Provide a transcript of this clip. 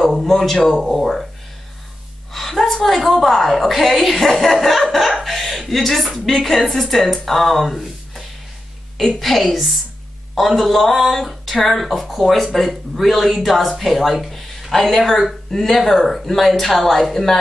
Mojo, or that's what I go by, okay? You just be consistent. It pays on the long term, of course, but it really does pay. Like, I never, never in my entire life.